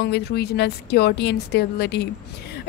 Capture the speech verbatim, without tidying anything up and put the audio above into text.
With regional security and stability.